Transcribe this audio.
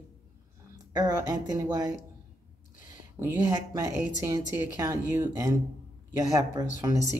Earl Anthony White, when you hacked my AT&T account, you and your helpers from the